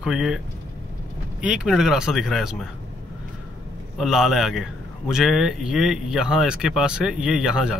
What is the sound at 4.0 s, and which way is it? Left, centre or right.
Speech, centre.